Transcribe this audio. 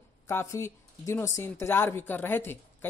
काफी दिनों से इंतजार भी कर रहे थे।